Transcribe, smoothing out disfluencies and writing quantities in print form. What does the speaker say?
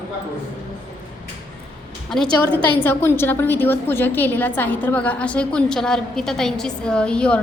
आणि ह्याच्यावरती ताईंचा कुंचन आपण विधिवत पूजा केलेलाच आहे. तर बघा, असे कुंचन अर्पिता ताईंची ही.